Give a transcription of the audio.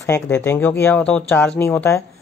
फेंक देते हैं, क्योंकि यह तो चार्ज नहीं होता है।